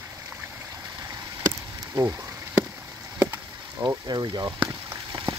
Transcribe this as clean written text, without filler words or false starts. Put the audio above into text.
Oh, there we go.